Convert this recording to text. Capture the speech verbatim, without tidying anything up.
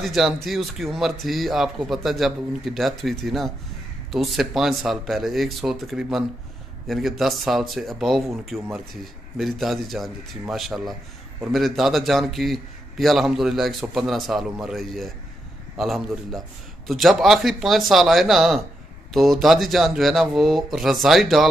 जान थी, उसकी उम्र थी, आपको पता है जब उनकी डेथ हुई थी ना, तो उससे पाँच साल पहले एक सौ तकरीबन यानी कि दस साल से अबव उनकी उम्र थी मेरी दादी जान जो थी माशाल्लाह। और मेरे दादा जान की भी अल्हम्दुलिल्लाह एक सौ पंद्रह साल उम्र रही है अल्हम्दुलिल्लाह। तो जब आखिरी पाँच साल आए ना, तो दादी जान जो है ना वो रज़ाई डाल।